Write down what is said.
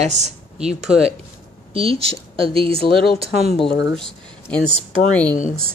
You put each of these little tumblers and springs.